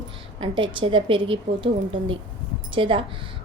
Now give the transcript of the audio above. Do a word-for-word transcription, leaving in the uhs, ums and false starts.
అంటే చెద పెరిగిపోతూ ఉంటుంది. చెద.